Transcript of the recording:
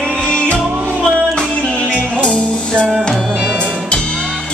Iyong malilimutan.